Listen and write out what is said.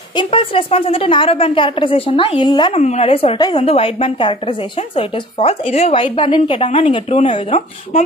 Impulse response வந்துட்டு நேரோ pant கேரக்டரைசேஷன்னா இல்லை, நம்ம முன்னாடியே சொல்லிட்டோம், இது வந்து wide band characterization, so it is false. இதுவே வைட் பேண்டுன்னு கேட்டாங்கன்னா நீங்கள் ட்ரூன்னு எழுதணும்.